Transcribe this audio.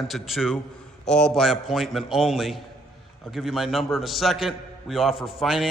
To 2, all by appointment only. I'll give you my number in a second. We offer finance.